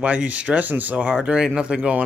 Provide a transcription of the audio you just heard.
Why he's stressing so hard. There ain't nothing going